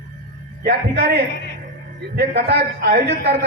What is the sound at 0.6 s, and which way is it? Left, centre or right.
A man's voice, right.